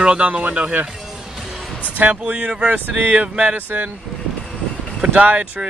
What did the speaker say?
Roll down the window here. It's Temple University of Medicine, Podiatry.